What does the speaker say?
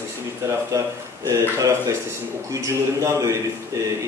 Bir tarafta Taraf Gazetesi'nin okuyucularından böyle bir